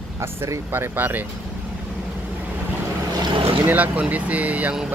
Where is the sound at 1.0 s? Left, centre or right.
Right.